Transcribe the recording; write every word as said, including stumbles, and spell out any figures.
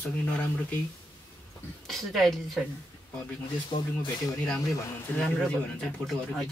सक्ने नराम्रो केही? त्यस्तो त अहिले छैन। पब्लिकमा त्यस पब्लिकमा भेट्यो भने राम्रै भन्नुहुन्छ, राम्रो भन्नुहुन्छ, फोटोहरू।